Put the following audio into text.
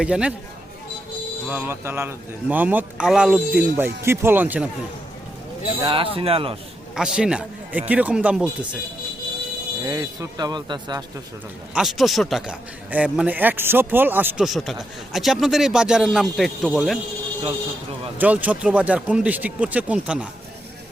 ভাইজানের? মোহাম্মদ আলালউদ্দিন। মোহাম্মদ আলালউদ্দিন ভাই, কি ফল আনছেন আপনি? এটা আশি আনস। আশি না, এ কিরকম দাম বলতেছে? এই সুটটা বলতেছে 800 টাকা। 800 টাকা, মানে 100 ফল 800 টাকা। আচ্ছা, আপনাদের এই বাজারের নামটা একটু বলেন। জলছত্র বাজার। জলছত্র বাজার, কোন ডিস্ট্রিক্ট পড়ছে, কোন থানা?